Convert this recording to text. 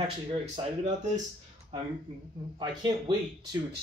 Actually very excited about this. I can't wait to